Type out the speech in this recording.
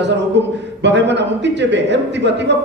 Dasar hukum bagaimana mungkin CBM tiba-tiba.